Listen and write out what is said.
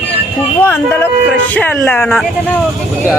பூவும் அந்த அளவுக்கு ஃப்ரெஷ்ஷாக இல்லை. ஆனால்.